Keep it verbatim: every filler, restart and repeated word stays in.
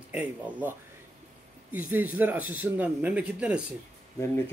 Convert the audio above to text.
Eyvallah. İzleyiciler açısından memleket neresi? Memleket.